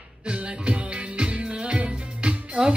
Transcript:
Like falling in love.